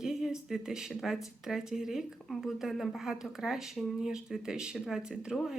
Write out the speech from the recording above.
Надіюсь, 2023 рік буде набагато краще, ніж 2022.